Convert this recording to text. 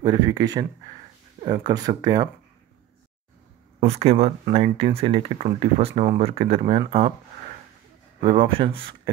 Verification कर सकते हैं आप। उसके बाद 19 से लेकर 21 नवंबर के दरमियान आप वेब ऑप्शंस।